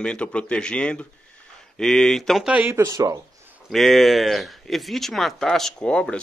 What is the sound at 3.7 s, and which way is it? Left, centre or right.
A man's voice, centre.